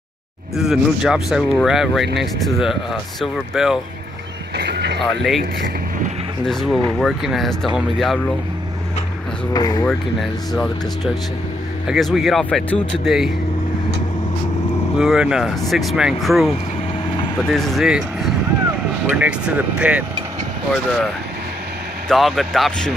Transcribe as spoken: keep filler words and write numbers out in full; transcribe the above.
This is a new job site where we're at, right next to the uh, Silver Bell uh, Lake. And this is where we're working at. That's the homie Diablo. That's where we're working at. This is all the construction. I guess we get off at two today. We were in a six-man crew, but this is it. We're next to the pet or the dog adoption.